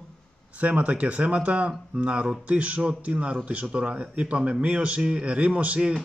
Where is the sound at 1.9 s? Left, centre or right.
Right.